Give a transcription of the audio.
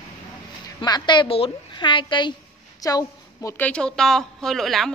Mã T4, hai cây trâu, một cây trâu to, hơi lỗi lá.